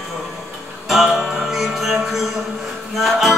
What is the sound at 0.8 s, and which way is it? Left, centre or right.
Music, centre.